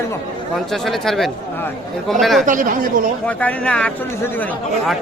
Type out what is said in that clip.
50 হলে ছাড়বেন, এর কমবে না? 45 না, 48 দিবেন।